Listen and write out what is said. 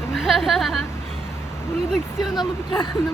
Prodüksiyon alıp kendim.